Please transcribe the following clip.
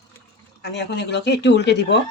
আমি এখন এগুলোকে একটু উল্টে দিব।